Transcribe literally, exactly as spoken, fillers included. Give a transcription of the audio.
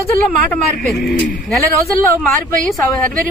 రోజుల్లో మాట మారిపోయింది. నెల రోజుల్లో మారిపోయి సర్వే.